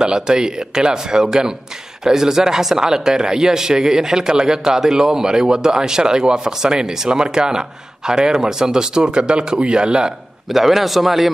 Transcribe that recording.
Dhalatay khilaaf xoogan. Ra-iisul wasaare Xasan Cali Kheyre ayaa sheegay in xilka laga qaaday loo maray waddo aan sharciga waafaqsanayn, islamarkaana hareer marsan dastuurka dalka u yaala. Madaxweynaha Soomaaliya.